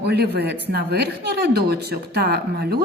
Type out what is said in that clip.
Олівець на верхній рядочок та малюємо.